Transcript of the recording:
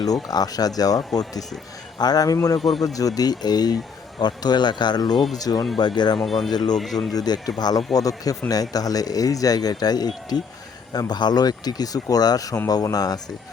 লোক আসা যাওয়া করতেছে। আর আমি মনে করব যদি এই অর্থ এলাকার লোকজন বা গ্রামগঞ্জের লোকজন যদি একটি ভালো পদক্ষেপ নেয়, তাহলে এই জায়গাটায় একটি ভালো একটি কিছু করার সম্ভাবনা আছে।